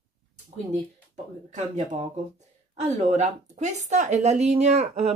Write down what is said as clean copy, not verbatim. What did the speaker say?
Quindi cambia poco. Allora, questa è la linea.